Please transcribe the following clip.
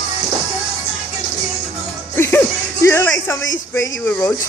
You look like somebody sprayed you with roach.